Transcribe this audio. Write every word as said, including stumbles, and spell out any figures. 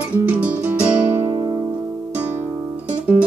(no speech)